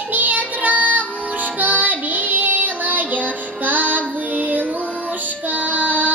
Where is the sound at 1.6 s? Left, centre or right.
Right.